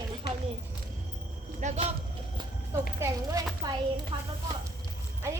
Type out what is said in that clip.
นะครับนี่ แล้วก็ ตกแต่งด้วยไฟนะครับ แล้วก็ อันนี้